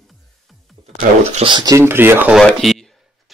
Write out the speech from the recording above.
Вот такая вот красотень приехала и.